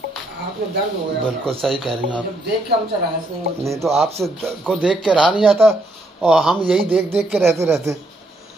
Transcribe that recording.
आपने दर्द हो गया। बिल्कुल सही कह रही हैं आप। जब देख के हमसे रहा नहीं होता। नहीं तो आपसे को देख के रहा नहीं जाता और हम यही देख देख के रहते रहते।